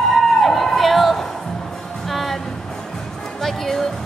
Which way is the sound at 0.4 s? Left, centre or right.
Centre.